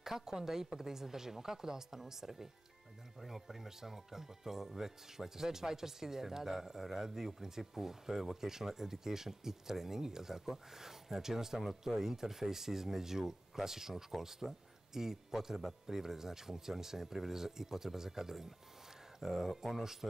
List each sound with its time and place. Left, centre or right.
0.0 s speech: centre